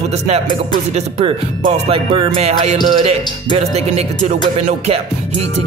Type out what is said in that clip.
With a snap, make a pussy disappear. Boss like Birdman, how you love that? Better stay connected to the weapon, no cap. Heat to